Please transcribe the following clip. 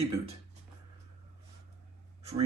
Reboot.